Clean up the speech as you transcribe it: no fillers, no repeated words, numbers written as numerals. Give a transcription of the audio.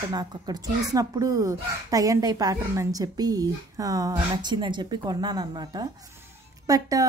నాకు అక్కడ చూసినప్పుడు tie and die pattern అని చెప్పి నచ్చిందని చెప్పి కొన్నాను అనమాట. బట్.